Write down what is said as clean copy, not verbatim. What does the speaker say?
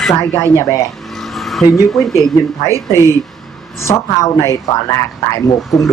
Zeitgeist Nhà Bè. Thì như quý anh chị nhìn thấy thì shop house này tọa lạc tại một cung đường.